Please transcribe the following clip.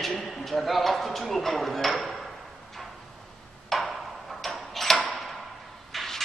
Which I got off the tool board there.